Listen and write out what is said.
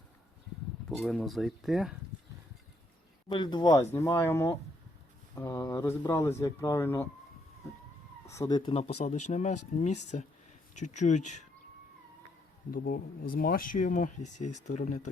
Повинно зайти. Дубль 2. Знімаємо. Розібралися, як правильно садити на посадочне місце. Чуть-чуть змащуємо і з цієї сторони.